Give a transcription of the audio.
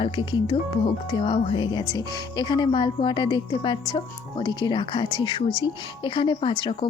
কালকে কিন্তু ভোগ দেওয়াও হয়ে গেছে। এখানে মালপোয়াটা দেখতে পাচ্ছ, ওদিকে রাখা আছে সুজি। এখানে 5 রকম।